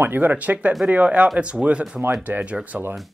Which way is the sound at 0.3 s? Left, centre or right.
Right.